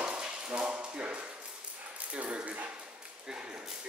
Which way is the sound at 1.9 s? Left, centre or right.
Right.